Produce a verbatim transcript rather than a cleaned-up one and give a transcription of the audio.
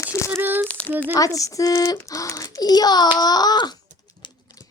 Açıyoruz. Gözleri Açtım. Ya.